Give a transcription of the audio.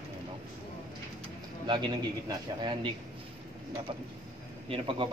Ayan, no? Lagi nang gigitna siya. Kaya hindi dapat hindi na.